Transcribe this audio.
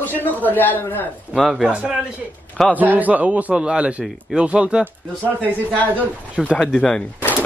وش النقطة اللي أعلى من هذا؟ ما في أعلى. أعلى شيء. خلاص هو وصل أعلى شيء، إذا وصلته يصير تعادل. شوف تحدي ثاني.